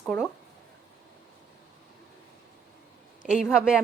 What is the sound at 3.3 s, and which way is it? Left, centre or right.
Speech, centre.